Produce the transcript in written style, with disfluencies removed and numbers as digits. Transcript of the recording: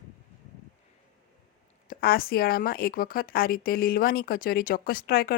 તો આ શિયાળામાં એક વખત આ રીતે લીલવાની કચોરી ચોક્કસ ટ્રાય.